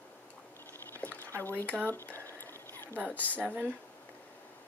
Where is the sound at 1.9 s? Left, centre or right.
Left.